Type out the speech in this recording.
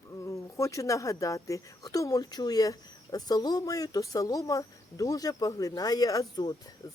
Хочу нагадати, хто мульчує соломою, то солома дуже поглинає азот.